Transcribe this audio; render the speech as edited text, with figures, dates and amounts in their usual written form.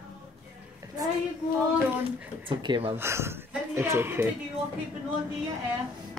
There you go. It's okay, Mum. It's okay. Video keeping under your hair.